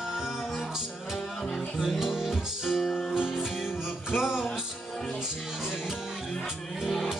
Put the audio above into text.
Looks out of place. If you look closer, it's easy to trace.